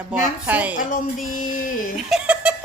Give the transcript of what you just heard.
บอกใคร น้ำซุปอารมณ์ดี